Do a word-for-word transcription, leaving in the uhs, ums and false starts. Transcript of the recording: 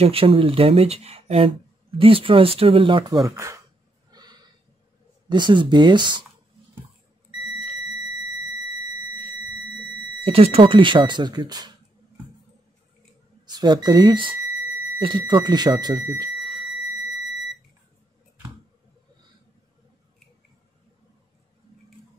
Junction will damage and these transistor will not work. This is base. It is totally short circuit. Swap the leads, it is totally short circuit.